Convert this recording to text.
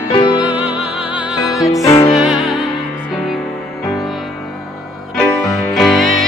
God set you up.